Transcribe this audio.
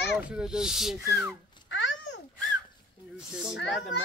شده دوشیه کنی.